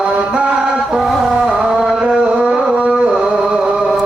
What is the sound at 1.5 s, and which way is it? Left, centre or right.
Music, centre.